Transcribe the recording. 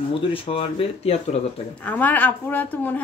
মজুরি সহ আসবে 73,000 টাকা। আমার আপুরা তো মনে